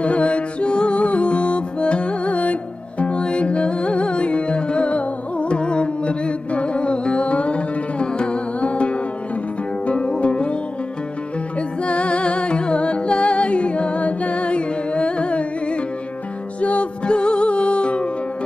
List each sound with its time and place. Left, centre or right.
0.0 s music: left